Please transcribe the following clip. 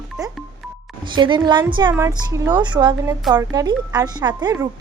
সেদিন লাঞ্চে আমার ছিল সোয়াবিনের তরকারি আর সাথে রুটি।